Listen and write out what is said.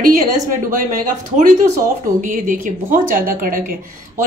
है ना इसमें डुबाई, मैं कहा थोड़ी तो सॉफ्ट होगी, ये देखिए बहुत ज़्यादा कड़क है। और